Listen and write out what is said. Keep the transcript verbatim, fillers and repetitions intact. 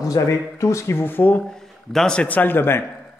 Vous avez tout ce qu'il vous faut dans cette salle de bain.